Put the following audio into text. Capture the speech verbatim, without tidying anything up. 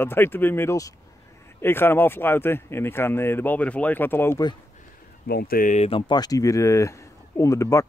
Dat weten we inmiddels. Ik ga hem afsluiten en ik ga de bal weer even leeg laten lopen. Want eh, dan past die weer eh, onder de bak.